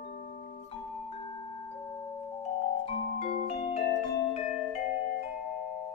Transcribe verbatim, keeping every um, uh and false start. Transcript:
(no speech)